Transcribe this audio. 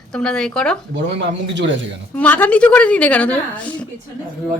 তোমরা তাই করো। বড় মাই মুখ জোরে আছে কেন? মাথা নিচু করে দিলে কেন তুমি?